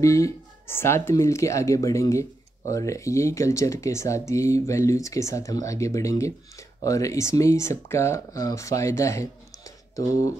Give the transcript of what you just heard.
भी साथ मिल के आगे बढ़ेंगे और यही कल्चर के साथ, यही वैल्यूज़ के साथ हम आगे बढ़ेंगे और इसमें ही सबका फ़ायदा है। तो।